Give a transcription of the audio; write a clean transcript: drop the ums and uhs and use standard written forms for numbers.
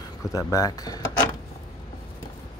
Put that back.